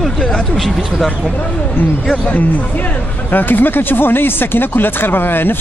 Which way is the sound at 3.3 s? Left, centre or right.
Left.